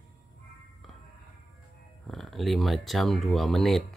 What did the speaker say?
5 jam 2 menit.